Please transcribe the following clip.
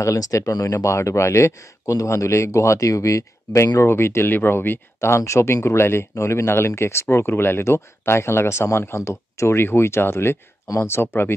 Nagaland state pra nohoina bahar te pra ahile, kuntu khan tu hoile Guwahati hobi, Bangalore hobi, Delhi pra hobi, tahan shopping kuribole ahile, nohoile bi Nagaland ke explore kuribole ahile tu, tai khan laga saman khan tu chori hui ja tu hoile, aman sob pra bi.